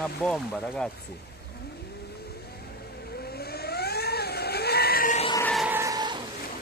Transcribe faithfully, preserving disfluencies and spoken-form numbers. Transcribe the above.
Una bomba, ragazzi.